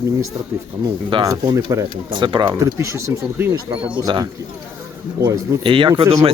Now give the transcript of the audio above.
Адміністративка, ну, незаконний перетин. Там Це правда. 3700 гривень штраф або скільки. Ось, ну, ну, І як ви це думаєте,